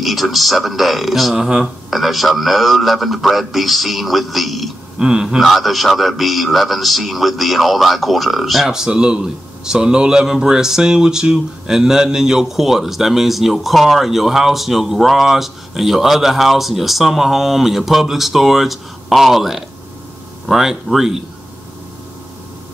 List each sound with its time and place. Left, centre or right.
0.0 s a man's voice: centre